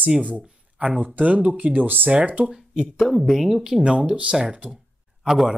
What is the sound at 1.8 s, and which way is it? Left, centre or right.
Speech, right.